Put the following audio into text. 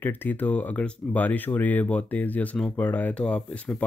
थी, तो अगर बारिश हो रही है बहुत तेज़ या स्नो पड़ रहा है तो आप इसमें।